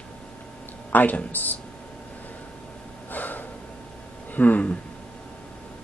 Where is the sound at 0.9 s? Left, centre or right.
Left.